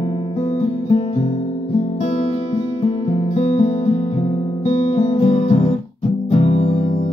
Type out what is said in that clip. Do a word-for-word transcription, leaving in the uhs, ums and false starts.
(no speech)